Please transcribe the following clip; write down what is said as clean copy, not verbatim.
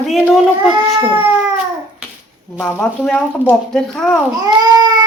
দিয়ে no no করছো? বাবা, তুমি আমাকে বকতে খাও।